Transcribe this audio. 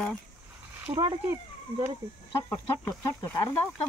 পুরাটা চিপ জোরে চিপ। ছটফট ছটফট ছটফট আর দাও।